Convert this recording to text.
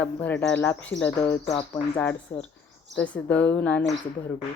भरडा लापशीला दळतो आपण जाडसर, तसे दळून आणायचं भरडू.